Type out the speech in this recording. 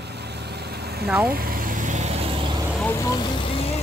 No.